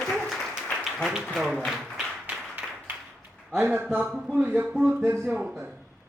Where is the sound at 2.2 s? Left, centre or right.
Right.